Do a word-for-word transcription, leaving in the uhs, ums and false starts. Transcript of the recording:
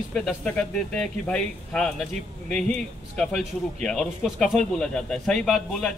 पे दस्तखत देते हैं कि भाई हाँ, नजीब ने ही स्कफल शुरू किया और उसको स्कफल बोला जाता है। सही बात बोला।